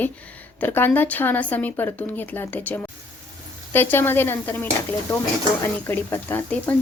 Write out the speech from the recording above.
तर कांदा छान असा मी परतून घेतला. त्याच्यामध्ये नंतर मी टाकले टोमॅटो आणि कढीपत्ता, ते पण.